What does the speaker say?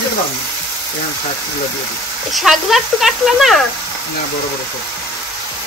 শাকগুলো দিয়ে দিই। শাকগুলো একটু কাটলা না? না, বড় বড় সব।